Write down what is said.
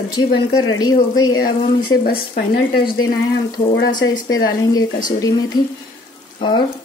सब्जी बनकर रेडी हो गई है। अब हम इसे बस फाइनल टच देना है। हम थोड़ा सा इस पे डालेंगे कसूरी मेथी और।